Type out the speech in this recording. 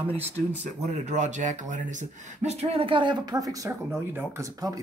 Many students that wanted to draw a jack-o'-lantern, they said, Mr. N, I gotta have a perfect circle. No, you don't, because a pumpkin.